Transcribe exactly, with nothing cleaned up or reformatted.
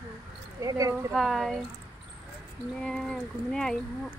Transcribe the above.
Hello hi, मैं घूमने आई हूँ।